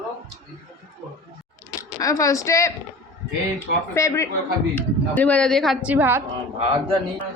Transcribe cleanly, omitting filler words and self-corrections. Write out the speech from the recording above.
আমি ফার্স্টে ফেভারিট আলু ভাজা দিয়ে খাচ্ছি ভাত। ভাত।